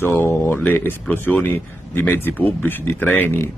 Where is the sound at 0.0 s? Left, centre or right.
Left.